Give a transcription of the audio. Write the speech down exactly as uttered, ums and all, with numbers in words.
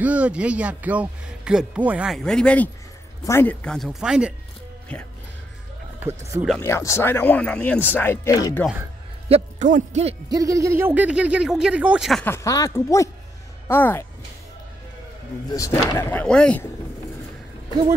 Good. There you go. Good boy. All right, ready, ready? Find it, Gonzo. Find it. Here. I put the food on the outside. I want it on the inside. There you go. Yep, go on. Get it. Get it, get it, get it, go, get it, get it, get it, go, get it, go. Ha ha ha. Good boy. All right. Move this down out of my way. Good.